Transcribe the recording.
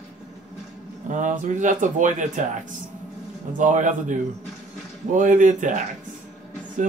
So we just have to avoid the attacks. That's all we have to do. Avoid the attacks.